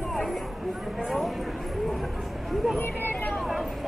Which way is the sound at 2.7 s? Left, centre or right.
Left.